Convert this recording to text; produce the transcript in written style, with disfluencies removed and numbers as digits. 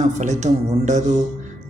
ఫలితం ఉండదు.